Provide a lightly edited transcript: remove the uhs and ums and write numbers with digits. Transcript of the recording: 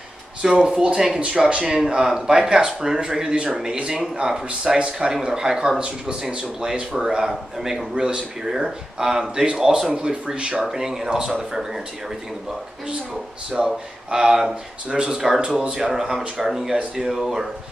So full tank construction, the bypass pruners right here, these are amazing. Precise cutting with our high carbon surgical stainless steel blades for and make them really superior. These also include free sharpening and also the forever guarantee, everything in the book, which is cool. So there's those garden tools. I don't know how much gardening you guys do or.